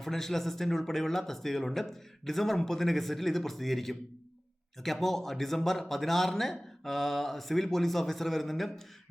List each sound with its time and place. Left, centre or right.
0.0 s speech: centre